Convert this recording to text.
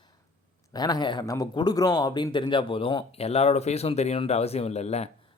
வேணாங்க, நம்ம கொடுக்குறோம் அப்படின்னு தெரிஞ்சால் போதும். எல்லாரோட ஃபேஸும் தெரியணுன்ற அவசியம் இல்லைல்ல.